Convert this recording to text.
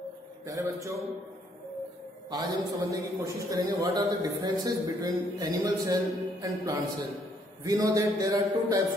प्यारे बच्चों, आज हम समझने की कोशिश करेंगे what are the differences between animal cell and plant cell. We know that there are two types.